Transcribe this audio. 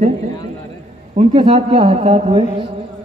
थे, उनके साथ क्या हादसात हुए।